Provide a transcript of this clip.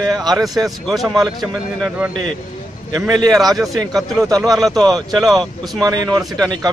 RSS గోషామహల్కు సంబంధించినటువంటి MLA Raja Singh కత్తులు తల్వార్లతో చలో ఉస్మానియా యూనివర్సిటీ అని.